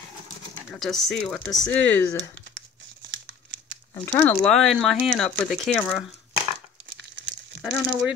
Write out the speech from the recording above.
Let's just see what this is. I'm trying to line my hand up with the camera. I don't know what it